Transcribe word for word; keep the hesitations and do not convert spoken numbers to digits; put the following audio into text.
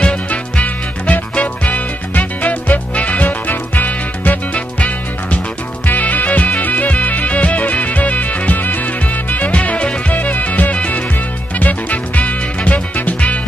(no speech)